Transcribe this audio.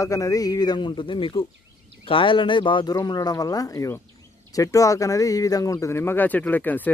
ఆకు అనేది ఈ విధంగా ఉంటుంది. మీకు కాయలు అనేది బాగా దూరం ఉండడం వల్ల అయ్యో చెట్టు ఆకు అనేది ఈ విధంగా ఉంటుంది, నిమ్మకాయ చెట్టు లెక్క.